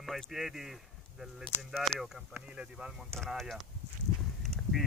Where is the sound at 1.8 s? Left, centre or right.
Centre.